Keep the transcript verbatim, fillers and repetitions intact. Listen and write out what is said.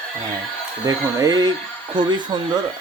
হ্যাঁ, দেখুন, এই খুবই সুন্দর।